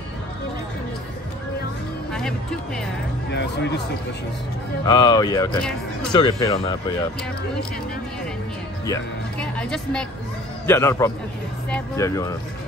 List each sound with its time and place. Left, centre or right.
2.1 s speech: centre
3.3 s speech: left
4.8 s speech: centre
9.4 s speech: centre